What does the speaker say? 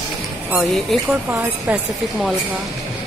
और ये एक और part Pacific mall का।